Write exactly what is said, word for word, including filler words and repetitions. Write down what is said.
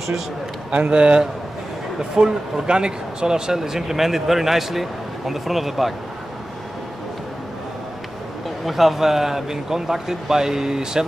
And the, the full organic solar cell is implemented very nicely on the front of the bag. We have uh, been contacted by several.